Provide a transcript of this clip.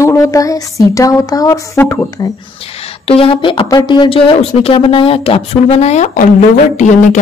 होता है, सीटा होता है और फुट होता है। तो यहाँ पे अपर टीयर जो है उसने क्या बनाया, कैप्सूल बनाया, और लोअर टीयर ने क्या